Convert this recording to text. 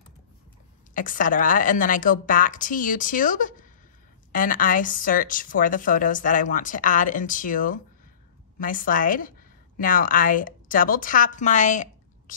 etc. And then I go back to YouTube and I search for the photos that I want to add into my slide. Now I double tap my